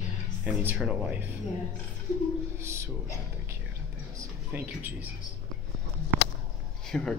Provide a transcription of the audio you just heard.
And eternal life. Yes. Thank you, Jesus. You are